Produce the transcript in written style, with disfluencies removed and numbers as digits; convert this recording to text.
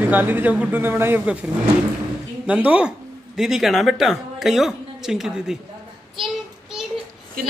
निकाली थी जब गुड्डू ने बनाई, अब फिर मिल गई। नंदू दीदी कहना बेटा, कहियो चिंकी दीदी।